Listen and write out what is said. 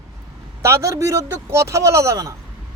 তাদের বিরুদ্ধে কথা বলা যাবে না।